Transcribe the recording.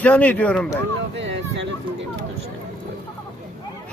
Diyorum ben.